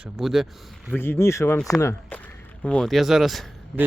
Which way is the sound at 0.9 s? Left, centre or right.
Left.